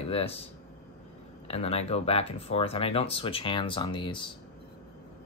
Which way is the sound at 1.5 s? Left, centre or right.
Centre.